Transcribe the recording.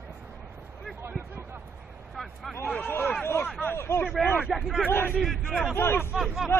Get round, Jackie, get round him.